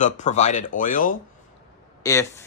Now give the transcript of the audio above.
The provided oil if